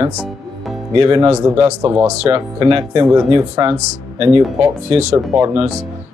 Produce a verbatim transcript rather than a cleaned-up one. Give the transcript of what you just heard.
Giving us the best of Austria, connecting with new friends and new future partners.